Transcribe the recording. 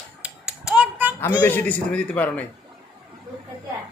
আমি বেশি দিছি, তুমি দিতে পারো নাই।